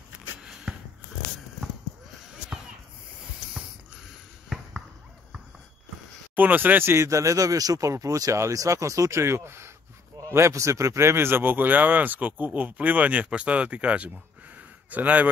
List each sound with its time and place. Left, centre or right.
4.5 s basketball bounce: centre
6.3 s speech: right
7.0 s a man's voice: right
10.3 s speech: right
14.5 s a sound: right